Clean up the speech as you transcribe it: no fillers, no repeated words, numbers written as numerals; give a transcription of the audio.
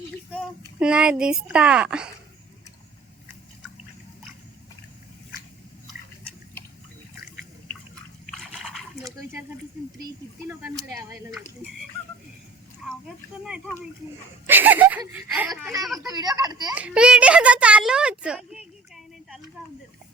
नाही दिसता. लोक विचार करत असतील, प्री किती लोकांकडे आवायला जाते. आवडत तर नाही, थांब एक मिनिट. आवडत नाही, फक्त व्हिडिओ काढते. व्हिडिओ तर चालूच. घे, घे, काही नाही, चालू राहू दे.